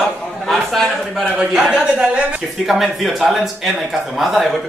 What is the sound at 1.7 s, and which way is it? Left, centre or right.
Speech, centre.